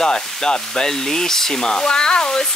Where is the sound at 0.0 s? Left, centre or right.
Centre.